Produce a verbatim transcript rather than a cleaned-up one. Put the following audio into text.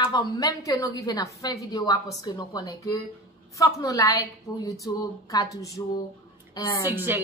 Avan menm ke nou rive nan fen videyo a, paske nou konnen ke fòk nou like pou YouTube ka toujou Sigjere.